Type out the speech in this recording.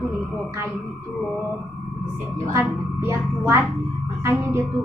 Mingkul kayu itu loh. Itu kan biar kuat, makanya dia tuh.